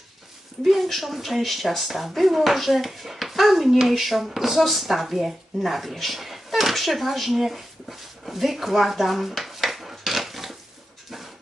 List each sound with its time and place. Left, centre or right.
0.6 s speech: centre